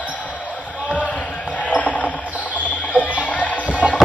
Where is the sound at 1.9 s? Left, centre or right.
Left.